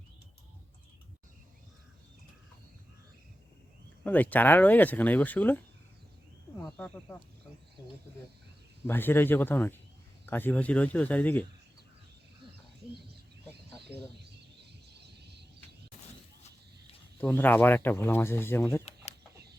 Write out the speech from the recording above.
দাদা, এই চারা রয়ে গেছে কেন এই বর্ষগুলো? মাথা টাথা ভাসিয়ে রয়েছে কোথাও নাকি? কাশি ফাঁসি রয়েছে তো চারিদিকে। তো বন্ধুরা, আবার একটা ভোলা মাছ এসেছে আমাদের।